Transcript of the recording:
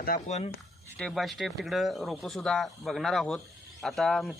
आता आपण step by step तिकडं रोपंसुद्धा बघणार आहोत. आता.